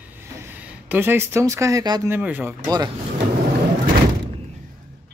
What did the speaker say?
Então já estamos carregados, né, meu jovem? Bora!